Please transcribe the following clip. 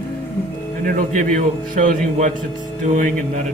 And it'll give you, shows you what it's doing and that it